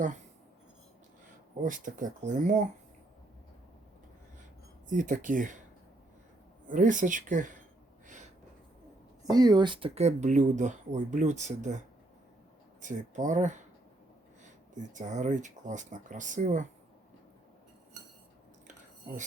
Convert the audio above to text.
Ось таке клеймо. І такі рисочки. І ось таке блюдо. Ой, блюдце до цієї пари. Дивіться, горить класно, красиво. Ось.